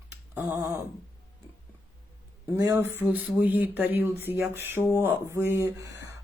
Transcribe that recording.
Не в своїй тарілці, якщо ви.